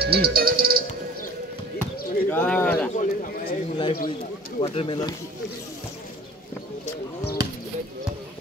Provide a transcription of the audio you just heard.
Guys, chilling life with watermelon.